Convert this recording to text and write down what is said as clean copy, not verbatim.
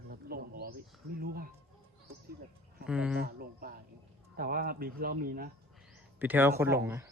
ลงเหรอวะพี่ ไม่รู้ว่ะ ที่แบบ อืม ลงป่าอย่างเงี้ย แต่ว่าปีที่เรามีนะ ปีเที่ยวคนหลงนะ